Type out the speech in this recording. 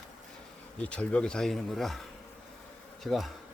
이 절벽에 사이에 있는 거라 제가.